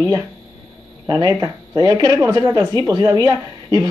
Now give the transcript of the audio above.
La neta. O sea, hay que reconocer, neta, sí, pues sí sabía. Y pues.